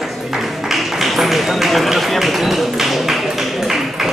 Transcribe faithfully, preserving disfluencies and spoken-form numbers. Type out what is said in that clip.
Sådan, sådan det, der sker med tiden.